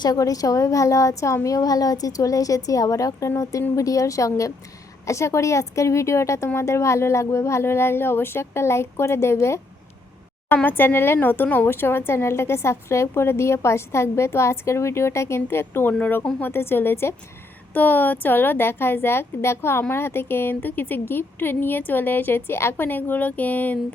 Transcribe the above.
আশা করি সবাই ভালো আছো, আমিও ভালো আছি। চলে এসেছি আবারও একটা নতুন ভিডিওর সঙ্গে। আশা করি আজকের ভিডিওটা তোমাদের ভালো লাগবে। ভালো লাগলে অবশ্যই একটা লাইক করে দেবে। আমার চ্যানেলে নতুন অবশ্যই আমার চ্যানেলটাকে সাবস্ক্রাইব করে দিয়ে পাশে থাকবে। তো আজকের ভিডিওটা কিন্তু একটু অন্যরকম হতে চলেছে, তো চলো দেখা যাক। দেখো আমার হাতে কিন্তু কিছু গিফট নিয়ে চলে এসেছি। এখন এগুলো কিন্তু